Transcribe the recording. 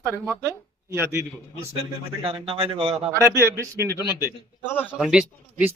তারিখের মধ্যে ইয়া দিয়ে দিব। আরে 20 মিনিটের মধ্যে। এখন 20।